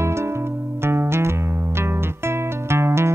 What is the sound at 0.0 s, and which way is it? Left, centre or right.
Music, right.